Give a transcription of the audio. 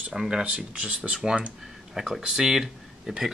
I'm going to seed just this one. I click seed. It picks.